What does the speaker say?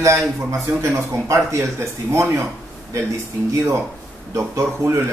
La información que nos comparte y el testimonio del distinguido doctor Julio.